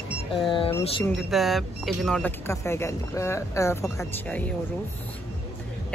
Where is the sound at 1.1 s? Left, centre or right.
Centre.